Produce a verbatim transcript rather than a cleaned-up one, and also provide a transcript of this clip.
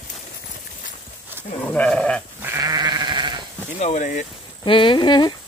You know what it is. Mm-hmm.